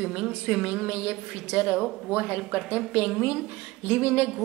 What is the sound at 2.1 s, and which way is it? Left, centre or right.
Speech, right.